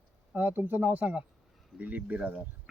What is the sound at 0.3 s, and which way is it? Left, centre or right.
Speech, right.